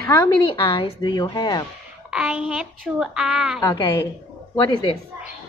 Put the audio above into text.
How many eyes do you have? I have two eyes. Okay. What is this?